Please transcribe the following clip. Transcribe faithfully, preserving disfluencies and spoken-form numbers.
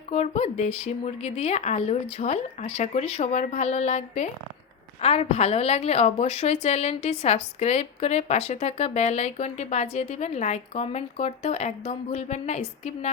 করব দেশি মুরগি দিয়ে আলুর ঝোল। আশা করি সবার ভালো লাগবে। আর ভালো লাগলে অবশ্যই চ্যানেলটি সাবস্ক্রাইব করে পাশে থাকা বেল আইকনটি বাজিয়ে দিবেন। লাইক কমেন্ট করতেও একদম ভুলবেন না, স্কিপ না।